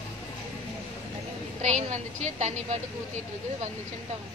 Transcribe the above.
Train வந்துச்சு, தண்ணி பாட்டுக்கு ஊற்றிட்டு இருக்குது, வந்துச்சுன்ட்டு.